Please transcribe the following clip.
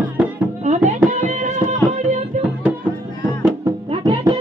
Amenya wĩra wa Mũriũki. Gakeke.